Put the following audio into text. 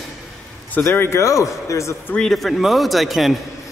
So there we go. There's the three different modes I can